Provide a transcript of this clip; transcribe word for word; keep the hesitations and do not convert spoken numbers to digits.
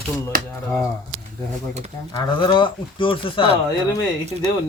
ষোলো, আট হাজার। হ্যাঁ, দেখা যাবে। আট হাজার উঠতে উঠছে স্যার। হ্যাঁ, এরমই দেউন।